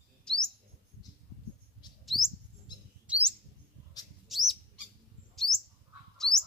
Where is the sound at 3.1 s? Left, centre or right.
Centre.